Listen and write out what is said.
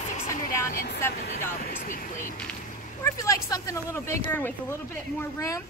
600 down and $70 weekly. Or if you like something a little bigger and with a little bit more room,